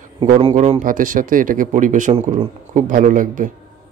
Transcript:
গরম গরম ভাতের সাথে এটাকে পরিবেশন করুন, খুব ভালো লাগবে।